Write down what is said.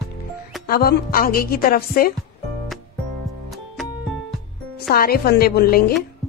अब हम आगे की तरफ से सारे फंदे बुन लेंगे।